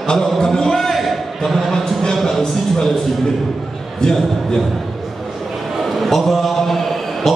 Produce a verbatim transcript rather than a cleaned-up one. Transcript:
Alors, caméraman, caméraman, tu viens par ici, tu vas les filmer. Viens, viens. On va.